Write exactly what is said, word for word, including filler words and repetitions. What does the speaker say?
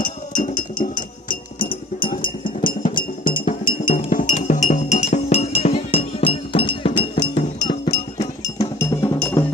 (no speech)